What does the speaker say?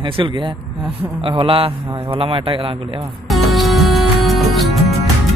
ᱩᱥᱩᱞ ᱜᱮᱭᱟ᱾ ᱦᱚᱞᱟ, ᱦᱳᱭ, ᱦᱚᱞᱟ ᱢᱟ ᱮᱴᱟᱜ ᱞᱟᱝ ᱟᱹᱜᱩ ᱞᱮᱜᱼᱟ ᱵᱟᱝ?